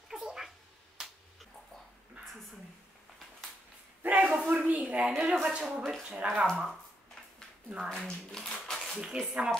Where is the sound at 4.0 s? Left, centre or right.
Right.